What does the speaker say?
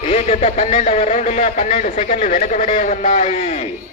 ఈ జత 12వ రౌండ్ లో 12 సెకండ్లు వెనుకబడే ఉన్నాయి.